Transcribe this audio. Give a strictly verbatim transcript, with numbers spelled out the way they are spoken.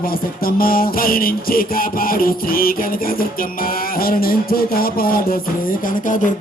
శక్తమ్మ. కరుణించి కాపాడు శ్రీ కనక దుర్గమ్మ. కరుణించి కాపాడు శ్రీ కనక.